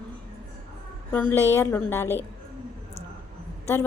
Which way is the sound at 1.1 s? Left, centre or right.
Centre.